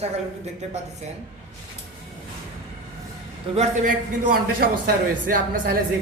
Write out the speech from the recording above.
চাকাগুলো দেখতে পাচ্ছেন। তো ভিউয়ার্স, এই বাইক কিন্তু অনটেস্ট অবস্থায় রয়েছে। আপনারা চাইলে যে